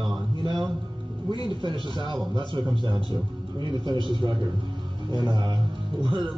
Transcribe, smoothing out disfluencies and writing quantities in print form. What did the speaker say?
On, you know? We need to finish this album. That's what it comes down to. We need to finish this record. And we're